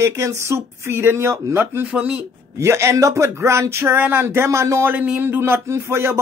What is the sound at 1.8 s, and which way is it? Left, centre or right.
Speech, centre.